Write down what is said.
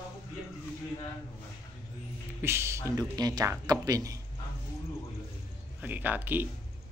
Wih, induknya cakep ini. Kaki-kaki.